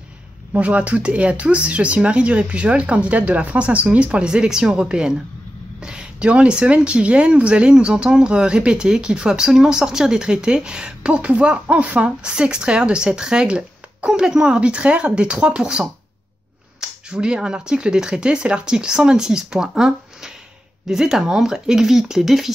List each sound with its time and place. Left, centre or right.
0.5 s speech: right
17.1 s speech: centre